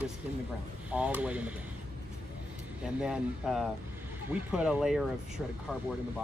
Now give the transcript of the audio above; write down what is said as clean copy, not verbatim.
This in the ground, all the way in the ground. And then we put a layer of shredded cardboard in the bottom.